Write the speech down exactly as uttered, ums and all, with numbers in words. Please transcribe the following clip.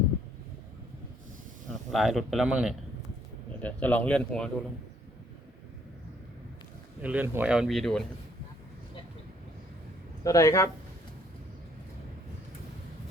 อ้าวลายหลุดไปแล้วมั้งเนี่ย เดี๋ยวจะลองเลื่อนหัวดูลอง เลื่อนหัว แอล เอ็น วี ดูนะครับ เท่าไหร่ครับ